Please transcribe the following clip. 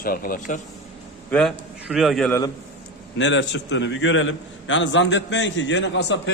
Arkadaşlar. Ve şuraya gelelim. Neler çıktığını bir görelim. Yani zannetmeyin ki yeni kasa.